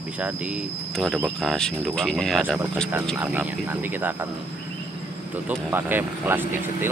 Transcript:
Bisa di Itu ada bekas induksinya ya, ada bekas percikan api. Nanti kita akan tutup pakai plastik steel.